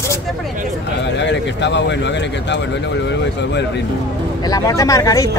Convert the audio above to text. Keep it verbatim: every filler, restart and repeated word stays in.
Hágale, hágale que estaba bueno, hágale que estaba bueno, luego, luego, luego, el ritmo. El amor de Margarita.